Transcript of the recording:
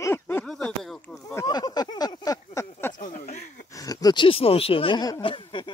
Nie wrzucaj tego, kurwa. Docisną się, nie?